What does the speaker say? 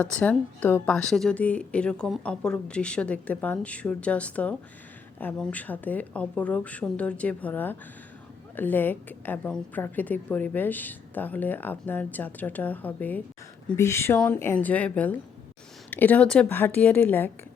যাচ্ছেন তো পাশে যদি এরকম অপরূপ দৃশ্য দেখতে পান, সূর্যাস্ত এবং সাথে অপরূপ সৌন্দর্যে ভরা লেক এবং প্রাকৃতিক পরিবেশ, তাহলে আপনার যাত্রাটা হবে ভীষণ এনজয়েবল। এটা হচ্ছে ভাটিয়ারি লেক।